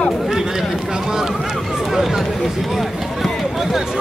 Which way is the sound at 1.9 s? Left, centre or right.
Centre.